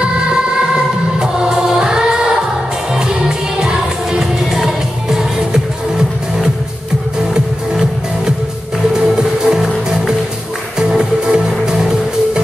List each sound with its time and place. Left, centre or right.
1.2 s music: centre
8.9 s music: centre
10.8 s music: centre